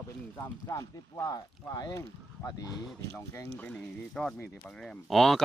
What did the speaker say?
เป็น30ว่าเองว่าตีลองแกงเป็นนี่ที่ทอดมีที่ปักแรม อ๋อ